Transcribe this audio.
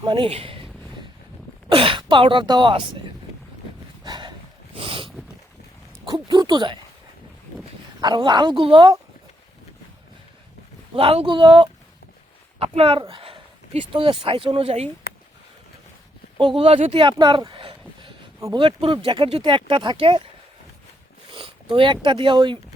মানে পাউডার দেওয়া আছে, খুব দ্রুত যায়। আর লালগুলো আপনার পিস্তলের সাইজ অনুযায়ী, ওগুলো যদি আপনার bullet proof jacket যদি একটা থাকে, তো একটা দিয়ে ওই।